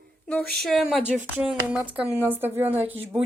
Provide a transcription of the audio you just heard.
No siema, dziewczyny, matka mi nastawiła na jakiś budzik.